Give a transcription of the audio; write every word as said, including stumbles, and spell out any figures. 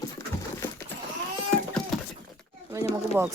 അപ്പോൾ നമുക്ക് ബോക്സ്.